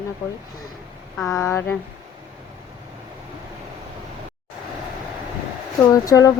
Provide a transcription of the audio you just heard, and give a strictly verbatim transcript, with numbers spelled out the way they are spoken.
করি। আর তো চলো।